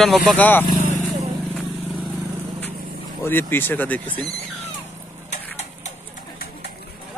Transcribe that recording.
बब्बा का। और ये पीछे का देखिए सीन।